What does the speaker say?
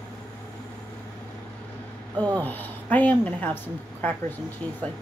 Oh, I am going to have some crackers and cheese like